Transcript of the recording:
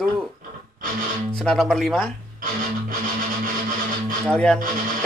Senar nomor 5 kalian.